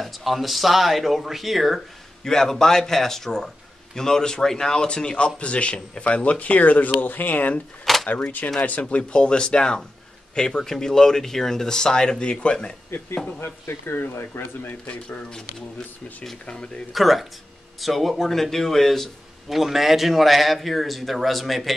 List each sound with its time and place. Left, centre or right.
0.0 s a man's voice: centre
2.2 s a man's voice: centre; by 7.6 s left
7.8 s a sound: centre
8.1 s speech: left
8.8 s a man's voice: centre
13.4 s speech: left
14.9 s speech: left
16.4 s speech: centre
16.9 s a man's voice: centre